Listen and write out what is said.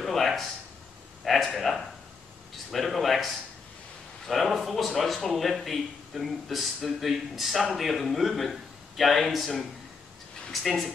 Relax. That's better. Just let it relax. So I don't want to force it. I just want to let the subtlety of the movement gain some extensive.